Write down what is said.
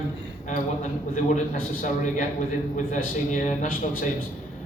What they wouldn't necessarily get with their senior national teams.